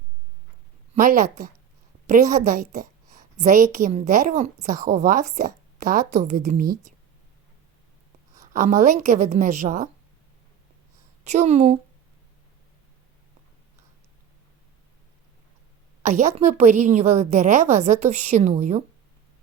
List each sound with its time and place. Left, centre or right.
0.9 s a woman's voice: right
8.5 s a woman's voice: right
11.3 s a woman's voice: right
16.0 s a woman's voice: right